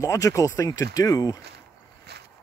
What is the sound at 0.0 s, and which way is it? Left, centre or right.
Speech, left.